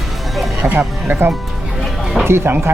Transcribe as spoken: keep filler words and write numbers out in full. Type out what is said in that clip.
นะครับ แล้วก็ ที่สำคัญ